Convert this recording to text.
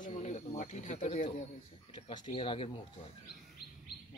মানে মাটি ঢাকা দেওয়া হয়েছে। এটা কাস্টিংয়ের আগের মুহূর্ত আর কি।